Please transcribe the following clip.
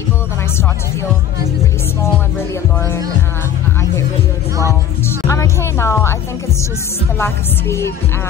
Then I start to feel really small and really alone, and I get really overwhelmed. I'm okay now. I think it's just the lack of sleep.